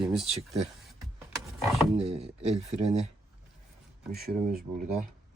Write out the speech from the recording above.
Çıktı. Şimdi el freni müşürümüz burada.